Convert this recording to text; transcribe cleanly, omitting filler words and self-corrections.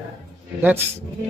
That's